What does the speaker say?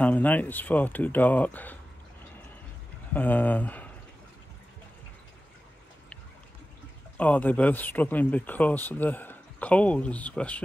Time of night, it's far too dark. Are they both struggling because of the cold is the question.